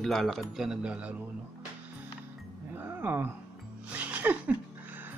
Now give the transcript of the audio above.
Naglalakad ka, naglalaro, no? Yeah.